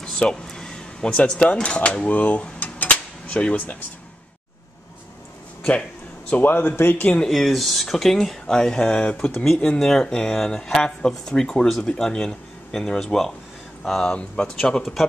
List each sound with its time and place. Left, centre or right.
0.5 s speech: centre; by 2.4 s left
2.6 s dishes: left
3.3 s speech: centre
6.4 s speech: left
7.2 s speech: centre